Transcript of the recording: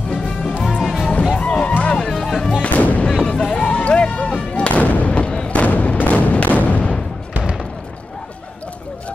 Mijo, ábrelo tantito, déjalos ahí.